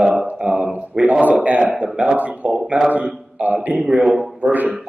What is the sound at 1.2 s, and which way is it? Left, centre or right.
Speech, right.